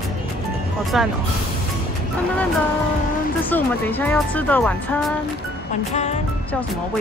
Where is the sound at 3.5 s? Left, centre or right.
Centre.